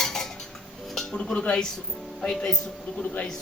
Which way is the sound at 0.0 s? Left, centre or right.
Centre.